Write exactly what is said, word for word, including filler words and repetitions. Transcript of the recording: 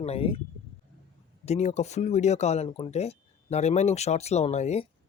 ఉన్నాయి. దీని యొక్క ఫుల్ వీడియో కావాలనుకుంటే నా రిమైనింగ్ షార్ట్స్లో ఉన్నాయి.